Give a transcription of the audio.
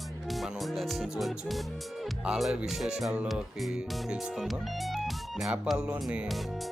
మనం దర్శించవచ్చు. ఆలయ విశేషాల్లోకి తెలుసుకుందాం. నేపాల్లోని.